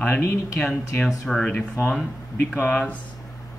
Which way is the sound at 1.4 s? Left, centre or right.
Left.